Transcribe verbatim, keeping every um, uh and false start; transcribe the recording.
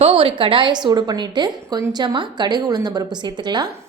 இப்போ ஒரு கடாயை சூடு பண்ணிவிட்டு கொஞ்சமாக கடுகு உளுந்தம் பருப்பு சேர்த்துக்கலாம்.